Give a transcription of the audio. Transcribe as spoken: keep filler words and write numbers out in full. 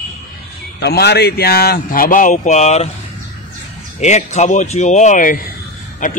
તમારી ત્યાં ધાબા ઉપર એક ખાબોચિયું હોય. એટલે.